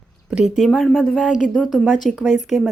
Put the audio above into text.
ಪ್ರೀತಿ ಮಾಡಿ ಮದುವೆ ಆಗಿದ್ದು, ತುಂಬ ಚಿಕ್ಕ ವಯಸ್ಸಿಗೆ.